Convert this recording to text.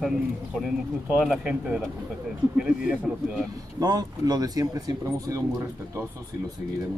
Están poniendo toda la gente de la competencia. ¿Qué les dirías a los ciudadanos? No, lo de siempre, siempre hemos sido muy respetuosos y lo seguiremos.